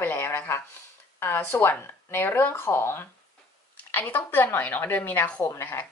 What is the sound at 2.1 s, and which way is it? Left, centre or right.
A woman's voice, left.